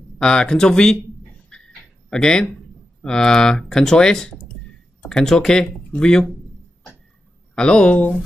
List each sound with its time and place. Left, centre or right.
0.2 s speech: centre
1.5 s a sound: centre
2.0 s speech: centre
7.5 s speech: centre